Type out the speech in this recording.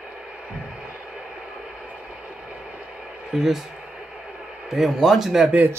So just, damn, launching that bitch.